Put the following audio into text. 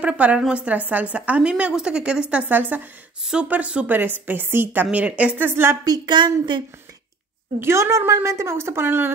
Preparar nuestra salsa. A mí me gusta que quede esta salsa súper, súper espesita. Miren, esta es la picante. Yo normalmente me gusta ponerlo en